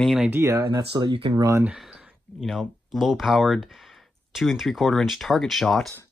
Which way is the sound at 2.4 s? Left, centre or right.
Centre.